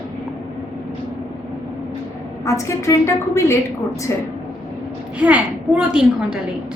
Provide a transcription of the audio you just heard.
আজকে ট্রেনটা খুবই লেট করছে। হ্যাঁ, পুরো 3 ঘন্টা লেট।